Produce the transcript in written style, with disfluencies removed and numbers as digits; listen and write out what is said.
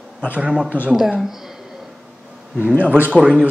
Моторемонтный завод? Да. А вы скоро не